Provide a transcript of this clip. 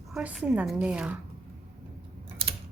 훨씬 낫네요.